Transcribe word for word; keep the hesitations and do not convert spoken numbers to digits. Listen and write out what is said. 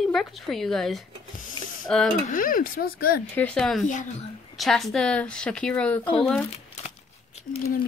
Breakfast for you guys. Um, Mmm, smells good. Here's some Chasta Shakira Cola. Oh.